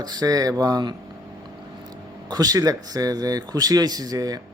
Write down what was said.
লাগছে এবং খুশি লাগছে, যে খুশি হয়েছি যে।